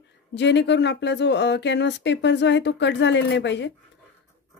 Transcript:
जेणेकरून आपला जो कॅनव्हास पेपर जो आहे तो कट झालेला नाही पाहिजे.